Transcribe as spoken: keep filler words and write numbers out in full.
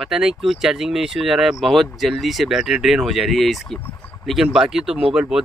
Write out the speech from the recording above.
पता नहीं क्यों चार्जिंग में इशू जा रहा है, बहुत जल्दी से बैटरी ड्रेन हो जा रही है इसकी। लेकिन बाकी तो मोबाइल बहुत।